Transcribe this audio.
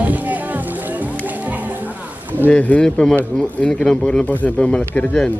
Ya, ini pemalas, ini kelompok-kelompok yang pemalas kerja ini.